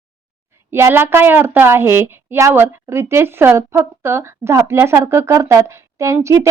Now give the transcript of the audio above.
याला काय अर्थ आहे? यावर रितेश सर फक्त झापल्यासारखं करतात. त्यांची.